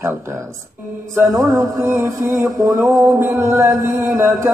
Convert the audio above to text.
Helpers. سنلقي في قلوب الذين.